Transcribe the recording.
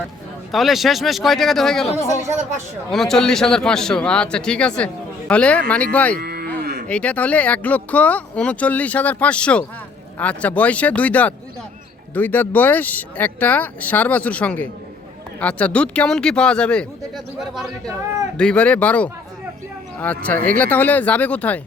তাহলে শেষমেশ কয় টাকাতে হয়ে গেল? 39,500। আচ্ছা ঠিক আছে। তাহলে মানিক ভাই, এইটা তাহলে 1,39,500। আচ্ছা, বয়সে দুই দাঁত, দুই দাঁত বয়স, একটা ষাঁড় বাছুর সঙ্গে। আচ্ছা, দুধ কেমন কি পাওয়া যাবে? দুইবারে 12। আচ্ছা, এগুলা তাহলে যাবে কোথায়?